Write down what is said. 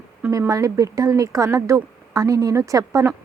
మిమ్మల్ని బిడ్డల్ని కనద్దు అని నేను చెప్పను.